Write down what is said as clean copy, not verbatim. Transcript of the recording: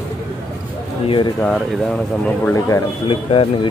ഈ ഒരു കാർ ഇതാണ് സംഭവം. പുള്ളിക്കാരന്.